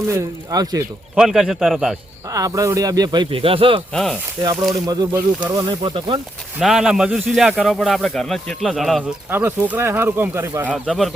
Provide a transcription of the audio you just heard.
આવશે તો. ફોન કરશે, તરત આવશે. હા, આપણે વળી આ બે ભાઈ ભેગા છે. તે આપણે વળી મજૂર બજૂર કરવા નહીં પડતા કોણ. ના ના, મજૂર શું લ્યા કરવો પડે? આપણે ઘરના કેટલા જણા છું. આપણે છોકરાએ સારું કામ કરી પાછા. હા, જબર.